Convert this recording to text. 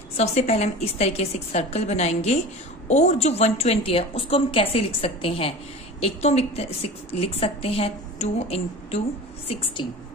सबसे पहले हम इस तरीके से एक सर्कल बनाएंगे और जो 120 है उसको हम कैसे लिख सकते हैं, एक तो हम लिख सकते हैं 2 × 60।